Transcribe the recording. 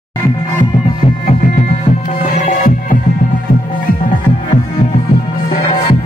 (no speech)